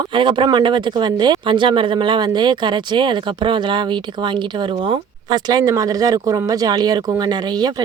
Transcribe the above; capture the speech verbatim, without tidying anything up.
அதுக்கப்புறம் மண்டபத்துக்கு வந்து பஞ்சாமிர்தமெல்லாம் வந்து கரைச்சி அதுக்கப்புறம் அதெல்லாம் வீட்டுக்கு வாங்கிட்டு வருவோம். ஃபர்ஸ்ட்லாம் இந்த மாதிரி தான் இருக்கும். ரொம்ப ஜாலியாக இருக்குங்க. நிறைய.